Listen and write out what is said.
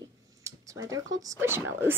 That's why they're called Squishmallows.